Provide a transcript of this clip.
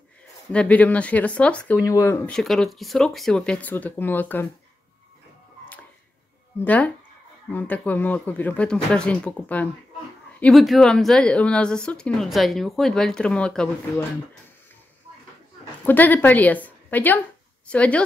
Да, берем наше ярославское. У него вообще короткий срок, всего 5 суток у молока. Да? Вот такое молоко берем. Поэтому каждый день покупаем. И выпиваем у нас за сутки, ну за день выходит 2 литра молока выпиваем. Куда ты полез? Пойдем? Все, одел?